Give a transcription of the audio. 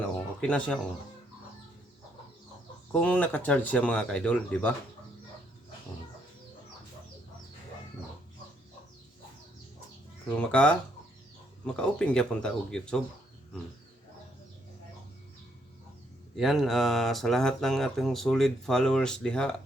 Oh, okay na siya, oh. Kung naka-charge siya, mga ka-idol, di ba? Oh. Pero maka-open gyapon ta og YouTube. Yan, sa lahat ng ating solid followers diha.